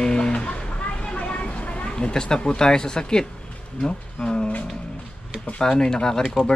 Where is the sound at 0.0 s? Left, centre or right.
Centre.